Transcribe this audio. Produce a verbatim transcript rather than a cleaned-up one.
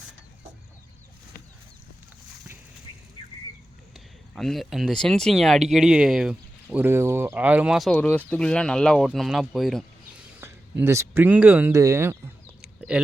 அந்த அந்த சென்சிங்கை அடிக்கடி ஒரு ஆறு மாதம் ஒரு வருஷத்துக்குள்ளே நல்லா ஓட்டினோம்னா போயிடும். இந்த ஸ்ப்ரிங்கு வந்து.